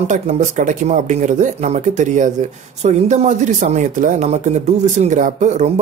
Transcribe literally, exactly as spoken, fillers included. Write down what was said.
Contact numbers கிடைக்குமா அப்படிங்கிறது நமக்கு தெரியாது. ஸோ இந்த மாதிரி சமயத்தில் நமக்கு இந்த டூ விசில்ங்கிற ஆப் ரொம்ப